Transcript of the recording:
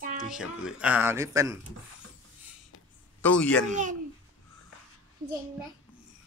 ที่เขียนไปเลยนี่เป็น ตู้เย็น เย็น เย็นไหม?